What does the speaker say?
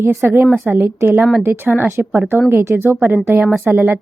हे सगळे मसाले तेलामध्ये छान असे परतवून घ्यायचे, जोपर्यंत या मसाल्याला.